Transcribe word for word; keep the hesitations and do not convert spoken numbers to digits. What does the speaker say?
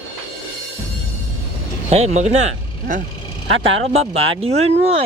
હે મગના, આ તારો બાપ બાડીઓ નો.